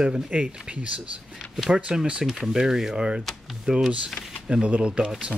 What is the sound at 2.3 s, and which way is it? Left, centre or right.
Speech, centre.